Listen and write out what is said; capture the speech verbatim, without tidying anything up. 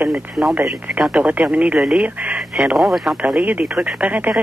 Elle me dit non, ben j'ai dit, quand tu auras terminé de le lire, tu viendras, on va s'en parler, il y a des trucs super intéressants.